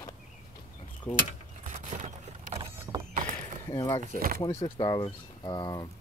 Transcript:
That's cool. And like I said, $26.